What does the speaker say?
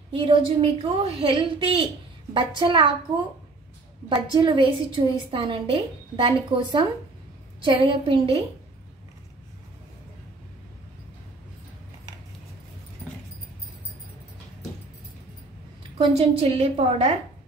ఈరోజు మీకు హెల్తీ బచ్చలాకు బజ్జీలు వేసి చూపిస్తానండి. దానికోసం శనగపిండి, కొంచెం చిల్లీ పౌడర్,